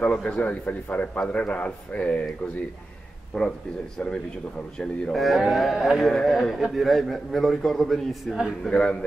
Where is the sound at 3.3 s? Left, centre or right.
Centre.